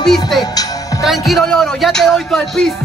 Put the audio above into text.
¿Viste? Tranquilo, loro, ya te doy tu alpiste.